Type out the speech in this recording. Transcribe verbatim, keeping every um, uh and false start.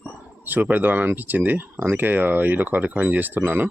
చూపెడదామని అనిపించింది. అందుకే video recording చేస్తున్నాను.